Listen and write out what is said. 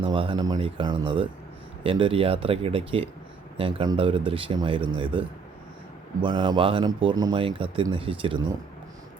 വാഹനമാണ് ഈ കാണുന്നത്. എന്റെ ഒരു യാത്രക്കിടയ്ക്ക് ഞാൻ കണ്ട ഒരു ദൃശ്യമായിരുന്നു ഇത്. വാഹനം പൂർണ്ണമായും കത്തി നശിച്ചിരുന്നു.